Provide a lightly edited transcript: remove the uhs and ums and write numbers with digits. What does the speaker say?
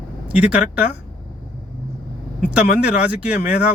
ఇది కరెక్టా? ఇంతమంది రాజకీయ మేధావులు.